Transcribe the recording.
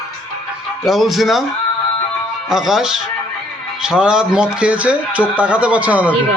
রাহুল সিনহা, আকাশ সারা রাত মদ খেয়েছে, চোখ তাকাতে পারছে না দেখো।